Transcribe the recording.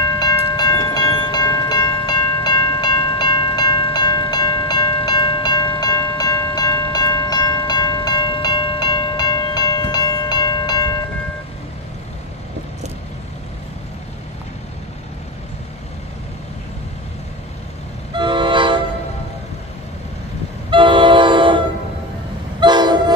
(no speech)